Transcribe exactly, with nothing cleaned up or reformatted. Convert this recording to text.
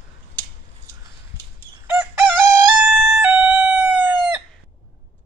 (no speech)